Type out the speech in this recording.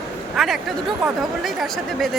আর একটা দুটো কথা বললেই তার সাথে বেঁধে।